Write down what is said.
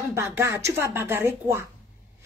Bagarrent. Tu vas bagarrer quoi?